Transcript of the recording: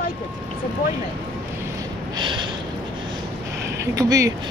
Like it. It's a boy name. It could be.